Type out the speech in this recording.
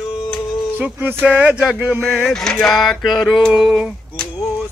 सुख से जग में जिया करो।